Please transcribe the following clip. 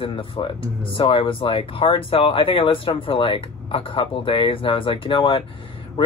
In the foot. So I was like, hard sell. I think I listed them for like a couple days, and I was like, you know what?